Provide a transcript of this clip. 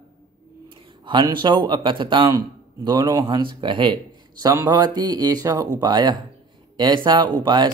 हंसौ अकथताम, दोनों हंस कहे, संभवति एषः उपायः, ऐसा उपाय।